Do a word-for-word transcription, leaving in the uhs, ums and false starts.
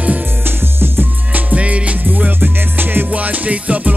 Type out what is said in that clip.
Ladies, beware of the S K Y J double.